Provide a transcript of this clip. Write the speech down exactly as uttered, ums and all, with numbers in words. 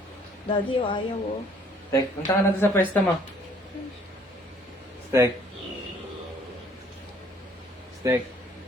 Daddy, oh, ayaw oh. Tek, punta ka natin sa pwesto mo. Steak. Steak.